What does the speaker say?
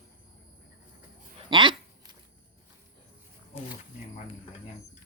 นะ โอ้แมงมันนี่ก็ยัง